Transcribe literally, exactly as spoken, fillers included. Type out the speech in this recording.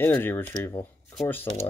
Energy Retrieval, Corsola.